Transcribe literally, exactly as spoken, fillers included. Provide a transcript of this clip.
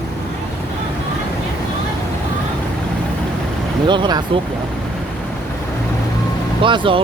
มีรถขนาดซุกเหรอ ก็สอง